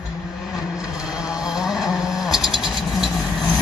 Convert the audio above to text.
(no speech)